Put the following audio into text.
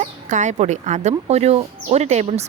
കായപ്പൊടി അതും ഒരു ടേബിൾ